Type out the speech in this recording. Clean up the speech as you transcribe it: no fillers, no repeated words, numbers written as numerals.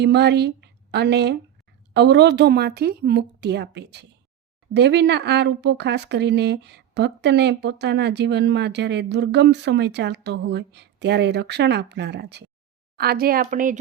બીમારી અને અવરોધોમાંથી મુક્તિ આપે છે. દેવીના આ રૂપો ખાસ કરીને ભક્તને પોતાના જીવનમાં જ્યારે દુર્ગમ સમય ચાલતો હોય ત્યારે રક્ષણ આપનારા છે. આજે આપણે.